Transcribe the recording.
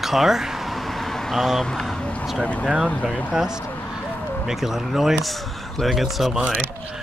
Car. It's driving down, driving past, making a lot of noise. Then again, so am I.